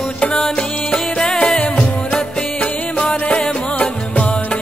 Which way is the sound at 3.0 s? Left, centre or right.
Left.